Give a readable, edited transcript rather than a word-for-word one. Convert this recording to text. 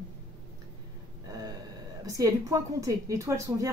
Parce qu'il y a du point compté. Les toiles sont vierges.